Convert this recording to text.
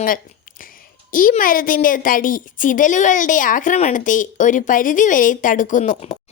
ഈ മരത്തിന്റെ തടി ചിതലുകളുടെ ആക്രമണത്തെ ഒരു പരിധിവരെ തടുക്കുന്നു.